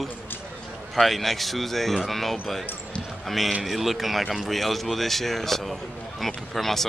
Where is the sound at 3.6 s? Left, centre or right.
Centre.